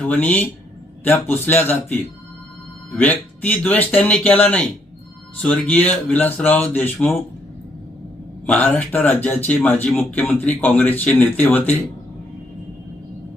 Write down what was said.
आठवणी त्या पुसल्या जातील. व्यक्तिद्वेष त्यांनी केला नाही. स्वर्गीय विलासराव देशमुख महाराष्ट्र राज्याचे माजी मुख्यमंत्री, काँग्रेसचे नेते होते.